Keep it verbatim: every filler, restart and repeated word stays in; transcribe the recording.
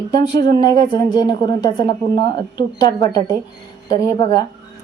एकदम शिजून नाही घ्यायचं, जेणेकरून त्याचं ना पूर्ण तुटतात बटाटे. तर हे बघा.